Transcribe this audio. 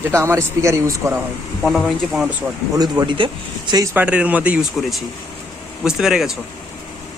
যেটা আমার speaker use করা হয়, 15 ইঞ্চি 1500 ওয়াট হলুদ বডিতে, সেই স্পাইডারের মধ্যে ইউজ করেছি। বুঝতে পেরে গেছো?